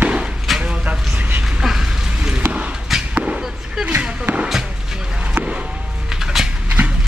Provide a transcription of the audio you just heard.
これをタッチして。そう、乳首も取ってほしいな。